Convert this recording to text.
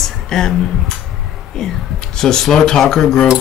Yeah. So Slow Talker Group.